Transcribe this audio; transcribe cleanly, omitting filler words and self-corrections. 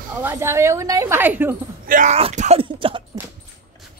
અવાજ આવે એવું નહીં માર્યું. 야, 다리 짜.